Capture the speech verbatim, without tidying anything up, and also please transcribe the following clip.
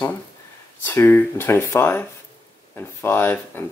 One, two and twenty-five, and five and